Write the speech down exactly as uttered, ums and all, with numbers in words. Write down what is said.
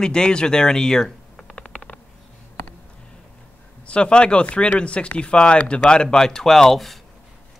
Many days are there in a year? So if I go three hundred sixty-five divided by twelve,